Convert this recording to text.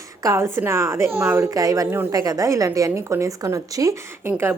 కావాల్సిన అదే మామిడికాయ ఇవన్నీ ఉంటాయి కదా, ఇలాంటివన్నీ కొనేసుకొని వచ్చి ఇంకా.